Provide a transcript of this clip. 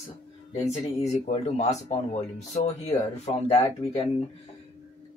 Density is equal to mass upon volume. So here from that we can